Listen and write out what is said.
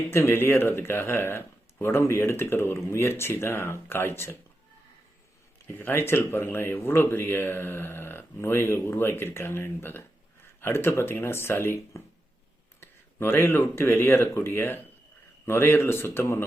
அனைத்தும் வெளியேறதுக்காக உடம்பு எடுத்துக்கிற ஒரு முயற்சி தான் காய்ச்சல். காய்ச்சல் பாருங்களேன், எவ்வளோ பெரிய நோய்கள் உருவாக்கியிருக்காங்க என்பது. அடுத்து பார்த்திங்கன்னா சளி, நுரையீரலை விட்டு வெளியேறக்கூடிய, நுரையீரலை சுத்தம் பண்ண.